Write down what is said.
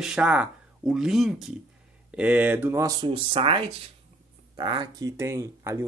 Deixar o link do nosso site, tá? Que tem ali o